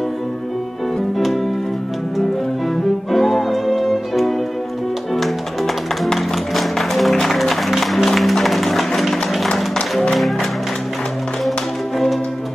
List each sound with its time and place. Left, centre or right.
1.1 s music: centre
3.1 s music: centre
6.1 s music: centre